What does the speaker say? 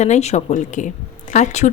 জানাই সকলকে। আর।